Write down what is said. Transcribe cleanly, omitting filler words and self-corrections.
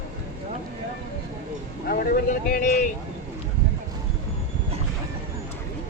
విడుదల.